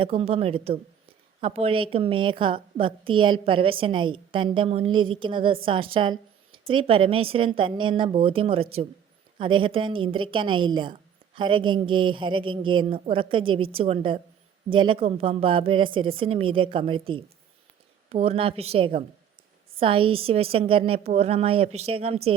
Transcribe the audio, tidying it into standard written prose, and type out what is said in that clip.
ജലകുംഭമെടുത്തു. അപ്പോഴേക്കും മേഘ ഭക്തിയാൽ പരവശനായി. തന്റെ മുന്നിലിരിക്കുന്നത് സാക്ഷാൽ ശ്രീ പരമേശ്വരൻ തന്നെയെന്ന ബോധ്യമുറച്ചു. അദ്ദേഹത്തിനെ നിയന്ത്രിക്കാനായില്ല. ഹരഗംഗേ ഹരഗംഗേ എന്ന് ഉറക്കെ ജപിച്ചുകൊണ്ട് ജലകുംഭം ബാബയുടെ ശിരസിനു മീതെ കമഴ്ത്തി. പൂർണ്ണാഭിഷേകം. സായി ശിവശങ്കരനെ പൂർണ്ണമായി അഭിഷേകം.